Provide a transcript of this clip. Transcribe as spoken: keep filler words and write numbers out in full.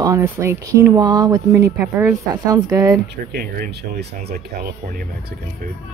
Honestly, quinoa with mini peppers. That sounds good. Turkey and green chili sounds like California Mexican food.